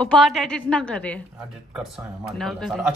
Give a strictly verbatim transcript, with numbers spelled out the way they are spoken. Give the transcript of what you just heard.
वो part edit ना करे। एडिट कर सा है हमारे कोल सारा।